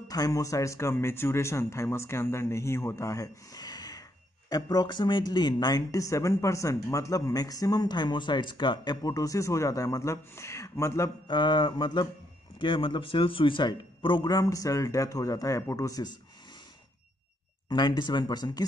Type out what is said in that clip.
Thymocytes का maturation thymus के अंदर नहीं होता है। अप्रॉक्सीमेटली 97% मतलब मैक्सिमम थाइमोसाइट्स का एपोटोसिस हो जाता है, मतलब क्या मतलब cell suicide, programmed cell death हो जाता है, एपोटोसिस 97%।